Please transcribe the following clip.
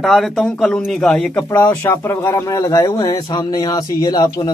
हटा देता हूँ कॉलोनी का। ये कपड़ा और शापर वगैरह मैंने लगाए हुए हैं सामने, यहाँ से ये आपको।